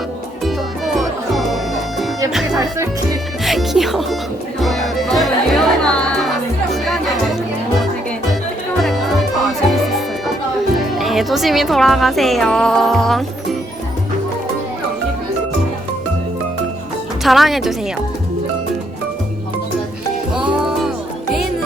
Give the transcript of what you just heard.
예쁘게 잘 쓸게요. 귀여워. 너무 유용한 시간이어가지고 되게 특별했고 너무 재밌었어요. 네, 조심히 돌아가세요. 자랑해주세요. 얘는.